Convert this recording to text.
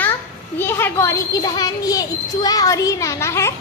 ये है गौरी की बहन, ये इच्चू है और ये नैना है।